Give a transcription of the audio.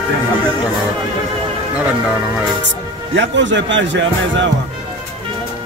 Nalandaka na ngai. Ya kozwa epa Germain eza awa.